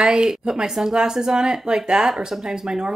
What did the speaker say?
I put my sunglasses on it like that, or sometimes my normal